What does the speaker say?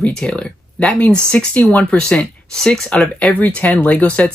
Retailer. That means 61%, 6 out of every 10 LEGO sets.